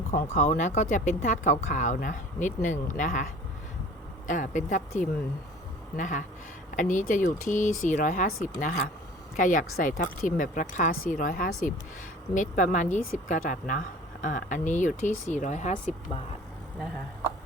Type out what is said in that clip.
ของเขานะก็จะเป็นธาตุขาวๆนะนิดหนึ่งนะคะ เป็นทับทิม นะคะ อันนี้จะอยู่ที่ 450 นะคะใครอยากใส่ทับทิมแบบราคา 450 เม็ดประมาณ 20 กะรัตนะอันนี้อยู่ที่ 450 บาทนะคะ